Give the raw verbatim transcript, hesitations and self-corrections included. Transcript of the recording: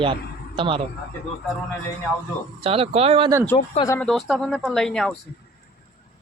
યાર તમારો. દોસ્તારોને લઈને આવજો. ચાલો, કોઈ વાંધો નહીં, ચોક્કસ અમે દોસ્તારોને પણ લઈને આવશું.